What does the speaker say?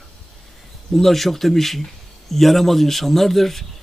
Bunlar çok demiş yaramaz insanlardır.